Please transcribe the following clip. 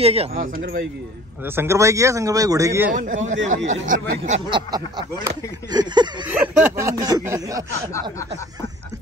है क्या? हाँ, शंकर भाई की है। अच्छा, शंकर भाई की है, शंकर भाई घोड़े की है। पवन देव की है। शंकर भाई की घोड़े की।